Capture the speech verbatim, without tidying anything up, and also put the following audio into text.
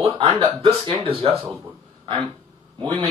And this end is your south pole. I am moving my